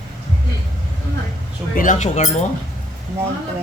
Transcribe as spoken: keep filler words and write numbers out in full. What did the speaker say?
So, bilang sugar mo? Nine.